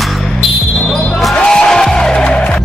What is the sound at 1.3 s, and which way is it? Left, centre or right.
Music, centre.